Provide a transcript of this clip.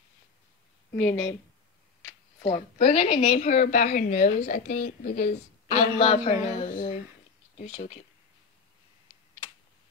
New name. Form. We're gonna name her about her nose, I think, because I love her nose. You're so cute.